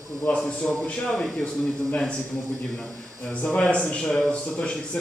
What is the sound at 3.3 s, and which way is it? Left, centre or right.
A man's voice, left.